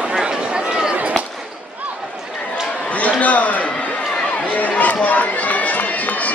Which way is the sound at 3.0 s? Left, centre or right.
Left.